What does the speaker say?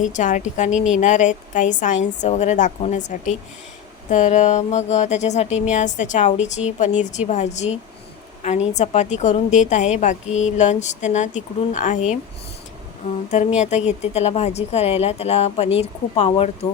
चार ठिकाणी नेणार आहेत काही सायन्सचं वगैरे दाखवण्यासाठी. तर मग त्याच्यासाठी मी आज त्याच्या आवडीची पनीरची भाजी आणि चपाती करून देत आहे. बाकी लंच त्यांना तिकडून आहे. तर मी आता घेते त्याला भाजी करायला. त्याला पनीर खूप आवडतो.